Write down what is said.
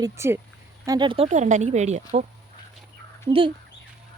ഇരിച്ച് എന്റെ അടുത്തോട്ട് വരണ്ട, എനിക്ക് പേടിയാ. ഓ എന്ത്?